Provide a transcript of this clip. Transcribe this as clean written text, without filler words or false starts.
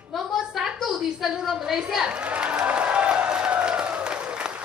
Nombor 1 di seluruh Malaysia.